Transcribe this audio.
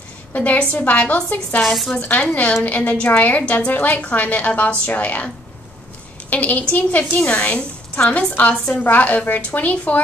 But their survival success was unknown in the drier desert-like climate of Australia. In 1859, Thomas Austin brought over 24